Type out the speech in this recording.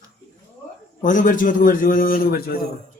ওই তো বেরছি, ওই তো বেরছি, ওই তো বেরছি, ওই তো।